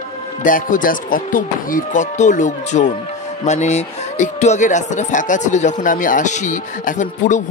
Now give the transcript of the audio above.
দেখো জাস্ট কত ভিড়, কত লোকজন। মানে একটু আগে রাস্তাটা ফাঁকা ছিল যখন আমি আসি, এখন পুরো।